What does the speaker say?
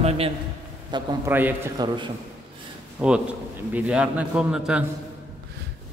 Момент в таком проекте хорошем. Вот бильярдная комната.